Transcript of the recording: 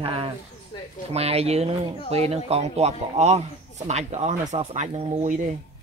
ថាខ្មែរយើងហ្នឹងពេលហ្នឹងកងទ័ពក៏អស់ស្ដេចក៏អស់នៅសល់ស្ដេចនឹងមួយទេ។